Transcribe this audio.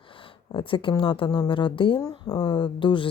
Це кімната номер 1. Дуже